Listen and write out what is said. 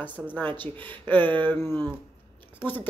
Sam, znači, pustite.